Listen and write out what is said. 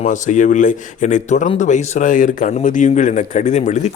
செய்யவில்லை, என்னை தொடர்ந்து வைஸ்ராயருக்கு அனுமதியுங்கள் என கடிதம் எழுதி.